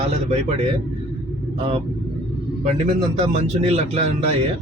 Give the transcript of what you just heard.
రాలేదు భయపడి. బండి మీద అంతా మంచు నీళ్ళు అట్లా ఉన్నాయి.